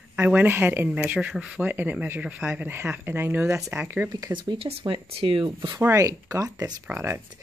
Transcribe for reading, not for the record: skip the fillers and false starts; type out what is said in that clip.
I went ahead and measured her foot, and it measured a 5.5. And I know that's accurate because we just went to, before I got this product,